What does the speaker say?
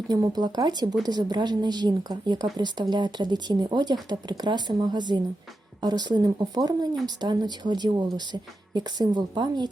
Плакаті буде зображена жінка, яка представляє традиційний одяг та прикраси магазину, а рослинним оформленням стануть гладіолуси, як символ пам'яті.